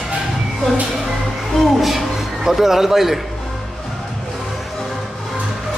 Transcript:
Papi, ahora el baile.